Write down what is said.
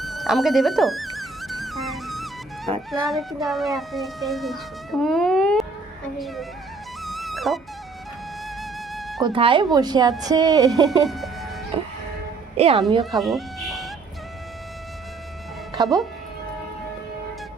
আমাকে দেবে তো? হ্যাঁ। না, আমি কিন্তু আমি আপনাকে খাও। কোথায় বসে আছে? এ আমিও খাবো, খাবো।